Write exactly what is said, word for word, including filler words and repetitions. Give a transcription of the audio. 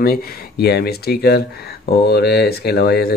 में ये M sticker और इसके अलावा ये।